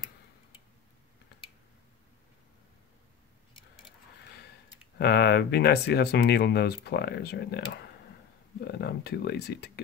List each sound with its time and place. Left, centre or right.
4.9 s speech: left